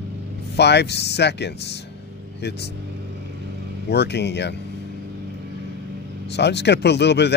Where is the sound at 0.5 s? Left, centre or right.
Left.